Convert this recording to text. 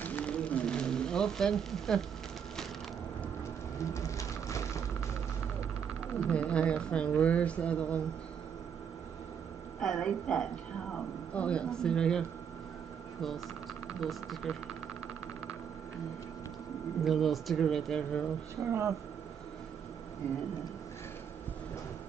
Open. Okay, I gotta find where's the other one. I like that towel. Oh yeah, see right here. Little sticker. The little sticker right there. Turn off. Yeah.